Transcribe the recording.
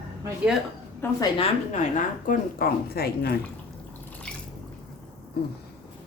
มาเยอะต้องใส่น้ำอีกหน่อยล้างก้นกล่องใส่อีกหน่อย